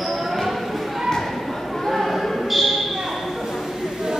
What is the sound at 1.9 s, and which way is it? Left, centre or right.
Basketball bounce, centre.